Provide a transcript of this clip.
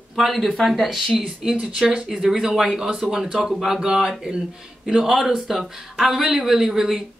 Probably the fact that she's into church is the reason why he also want to talk about God and, you know, all those stuff. I'm really, really, really